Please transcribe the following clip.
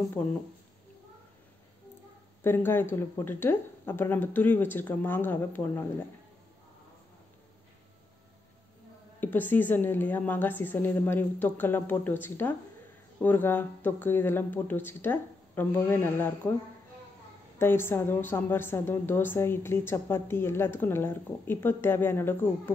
போடணும். பெருங்காயத்தூள் போட்டுட்டு அப்புறம் நம்ம துருவி வச்சுருக்க மாங்காவை போடணும் அதில். இப்போ சீசன் இல்லையா, மாங்காய் சீசன், இது மாதிரி தொக்கெல்லாம் போட்டு வச்சுக்கிட்டா, ஊறுகாய் தொக்கு இதெல்லாம் போட்டு வச்சுக்கிட்டா ரொம்பவே நல்லாயிருக்கும். தயிர் சாதம், சாம்பார் சாதம், தோசை, இட்லி, சப்பாத்தி எல்லாத்துக்கும் நல்லாயிருக்கும். இப்போ தேவையான அளவுக்கு உப்பு.